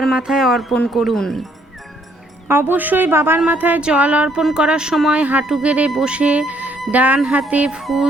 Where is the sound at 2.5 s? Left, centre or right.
Centre.